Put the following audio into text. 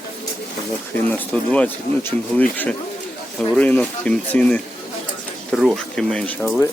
Лохина 120, ну чим глибше в ринок, тим ціни трошки менше, але.